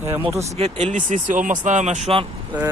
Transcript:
Motosiklet 50 cc olmasına rağmen şu an